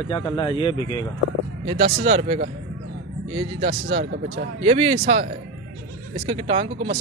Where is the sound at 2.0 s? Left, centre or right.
Centre.